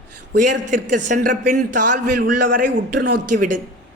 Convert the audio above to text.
உயரத்திற்கு சென்ற பின் தாழ்வில் உள்ளவரை உற்று நோக்கிவிடு.